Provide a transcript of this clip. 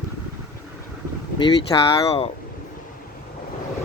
มีวิชาก็